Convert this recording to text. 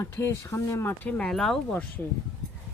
মাঠে, সামনে মাঠে মেলাও বসে।